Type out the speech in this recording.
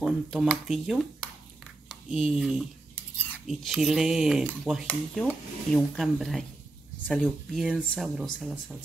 Con tomatillo y chile guajillo y un cambray. Salió bien sabrosa la salsa.